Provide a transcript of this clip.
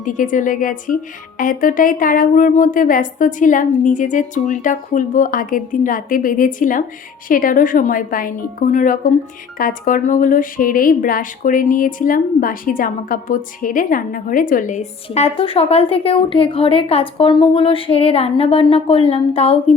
দিকে চলে গেছি। এতটাই তাড়াহুড়োর মধ্যে ব্যস্ত ছিলাম, নিজে যে চুলটা খুলবো আগের দিন রাতে বেঁধেছিলাম সেটারও সময় পাইনি। কোনো রকম কাজকর্মগুলো সেরেই ব্রাশ করে নিয়েছিলাম, বাসি জামা কাপড় ছেড়ে রান্নাঘরে চলে এসেছি। এত সকাল থেকে উঠে ঘরের কাজকর্মগুলো সেরে রান্না বান্না করলাম, তাও।